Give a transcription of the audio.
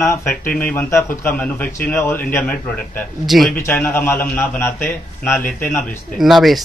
Factory में ही बनता है, खुद का मैन्युफैक्चरिंग है, all India made product है। जी। कोई भी चाइना का माल हम ना बनाते, ना लेते, ना बेचते। ना बेचते।